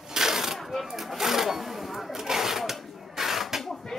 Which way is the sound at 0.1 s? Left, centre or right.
Centre.